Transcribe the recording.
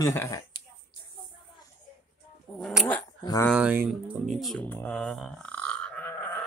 Hi, konnichiwa.